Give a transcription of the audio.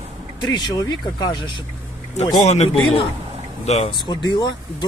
Три чоловіка каже, що ось Такого не людина було. Да. сходила до.